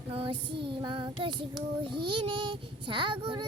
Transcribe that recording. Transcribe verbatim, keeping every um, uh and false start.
অসীম আকাশ গহীনে সাগর।